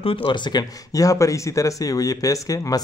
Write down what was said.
Tooth और second. यहाँ पर इसी तरह से ये फेस के।